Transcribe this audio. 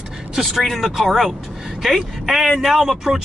to straighten the car out. Okay, and now I'm approaching